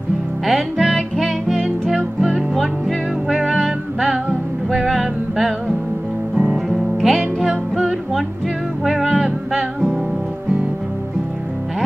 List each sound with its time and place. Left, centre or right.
0.5 s music: centre
2.3 s music: centre
6.3 s music: centre
6.7 s music: centre
7.4 s music: centre
8.8 s music: centre